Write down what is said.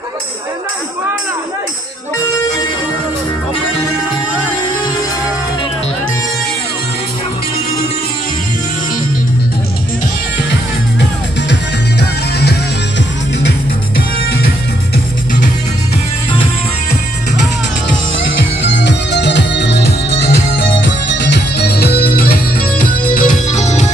(no speech)